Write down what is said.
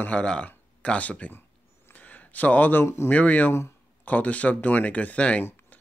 Hara, gossiping. So although Miriam called herself doing a good thing,